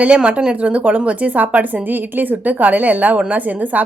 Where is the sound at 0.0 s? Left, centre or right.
Right.